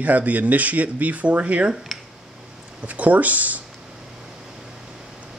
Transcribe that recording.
We have the Initiate V4 here, of course.